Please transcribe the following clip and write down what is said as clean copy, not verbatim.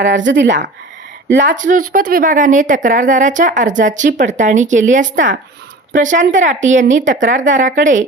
अर्ज दिला. लाचलुचपत विभागाने तक्रारदाराच्या अर्जाची पडताळणी केली असता प्रशांत राठी यांनी तक्रारदाराकडे.